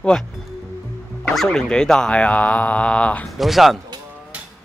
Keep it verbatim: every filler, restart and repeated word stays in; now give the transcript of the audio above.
喂，阿叔年紀大啊，早晨。